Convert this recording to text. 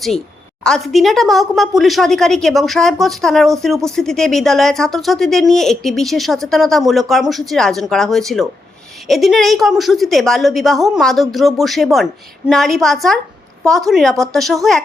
আজ দিনহাটা মহকুমা পুলিশ আধিকারিক এবং সাহেবগঞ্জ থানার ওসির উপস্থিতিতে বিদ্যালয়ের ছাত্রছাত্রীদের নিয়ে একটি বিশেষ সচেতনতামূলক কর্মসূচির আয়োজন করা হয়েছিল। এদিনের এই কর্মসূচিতে বাল্যবিবাহ, মাদক দ্রব্য সেবন, নারী পাচার, পথ নিরাপত্তা সহ।